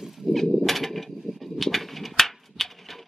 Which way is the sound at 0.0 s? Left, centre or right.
Centre.